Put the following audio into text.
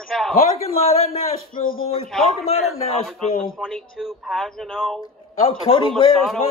Parking lot at Nashville, boys. Parking lot at Nashville. 22 Pagenaud. Oh, Cody Ware is